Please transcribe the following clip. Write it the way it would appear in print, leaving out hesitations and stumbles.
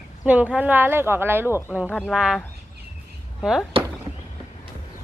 1 ธันวาเลขออกอะไรลูก1 ธันวา ฮะ?